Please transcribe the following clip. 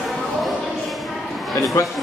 Any questions?